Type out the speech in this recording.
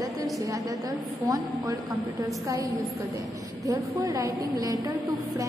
ज़्यादातर से ज़्यादातर फ़ोन और कंप्यूटर्स का ही यूज़ करते हैं। Therefore, writing letter to friend.